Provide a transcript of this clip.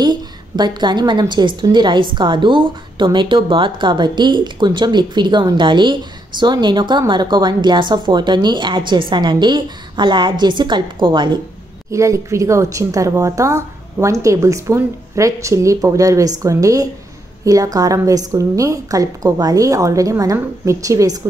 But కానీ మనం చేస్తుంది రైస్ కాదు, టొమాటో బాత్ కాబట్టి కొంచెం లిక్విడ్గా ఉండాలి. సో నేను మరొక 1 గ్లాస్ ఆఫ్ వాటర్ని యాడ్ చేశానండి. అలా యాడ్ చేసి కలుపుకోవాలి. ఇలా లిక్విడ్గా వచ్చిన తర్వాత 1 table spoon red chilli powder వేసుకోండి. ఇలా కారం వేసుకుని కలుపుకోవాలి. ఆల్రెడీ మనం మిర్చి వేసుకుని.